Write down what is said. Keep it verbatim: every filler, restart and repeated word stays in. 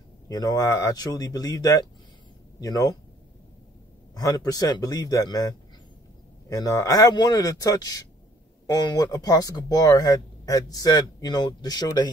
You know, I, I truly believe that, you know, one hundred percent believe that, man. And uh, I have wanted to touch on what Apostle Gabar had, had said, you know, the show that he